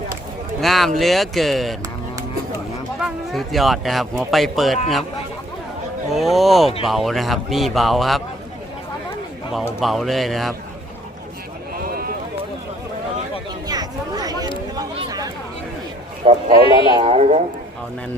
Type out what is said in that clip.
งามเหลือเกิน สุดยอดนะครับ หัวไปเปิดนะครับ โอ้ เบานะครับ นี่เบาครับ เบาเบาเลยนะครับ กับเขาหนาๆนะครับ เอานั้น